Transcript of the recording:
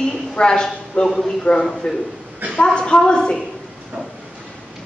Fresh, locally grown food. That's policy.